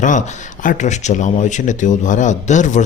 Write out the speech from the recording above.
આ ટ્રસ્ટ ચલાવવામાં આવે છે અને તેઓ દ્વારા દર વર્ષે.